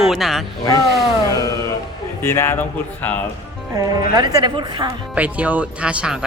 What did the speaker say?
นะ เออ ทีหน้าต้องพูดครับ เออแล้วจะได้พูดค่ะ ไปเที่ยวท่าช้างก็